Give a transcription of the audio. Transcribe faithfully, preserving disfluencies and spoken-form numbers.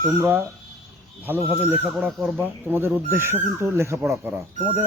তোমরা ভালোভাবে লেখাপড়া করবা, তোমাদের উদ্দেশ্য কিন্তু লেখাপড়া করা। তোমাদের।